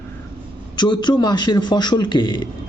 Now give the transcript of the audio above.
চৈত্র মাসের ফসলকে।